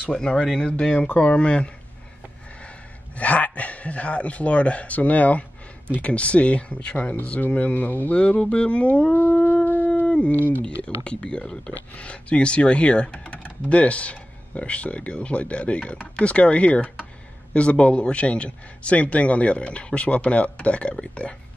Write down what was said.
Sweating already in this damn car, man. It's hot. It's hot in Florida. So now you can see, let me try and zoom in a little bit more. Yeah, we'll keep you guys right there. So you can see right here, this, there it goes like that. There you go. This guy right here is the bulb that we're changing. Same thing on the other end. We're swapping out that guy right there.